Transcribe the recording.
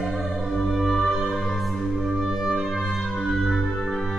(no speech)